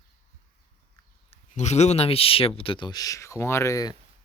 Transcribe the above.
Можливо, навіть ще буде дощ. Хмари.